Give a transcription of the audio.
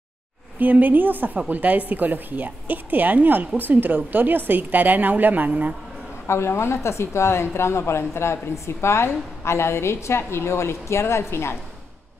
Bienvenidos a Facultad de Psicología. Este año el curso introductorio se dictará en Aula Magna. Aula Magna está situada entrando por la entrada principal, a la derecha y luego a la izquierda al final.